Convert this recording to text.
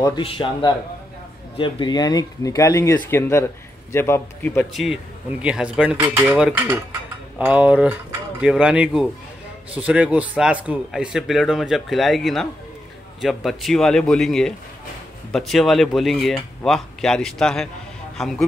बहुत ही शानदार। जब बिरयानी निकालेंगे इसके अंदर, जब आपकी बच्ची उनके हस्बैंड को, देवर को और देवरानी को, ससुरे को, सास को ऐसे प्लेटों में जब खिलाएगी ना, जब बच्ची वाले बोलेंगे, बच्चे वाले बोलेंगे वाह क्या रिश्ता है, हमको।